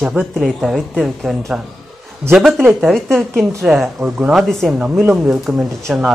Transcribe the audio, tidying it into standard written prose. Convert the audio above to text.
ஜெபத்திலே தரித்திருக்கின்றான். ஜெபத்திலே தரித்திருக்கின்ற ஒரு குணாதிசயம் நம்மிலும் இருக்கும் என்று சொன்னால்.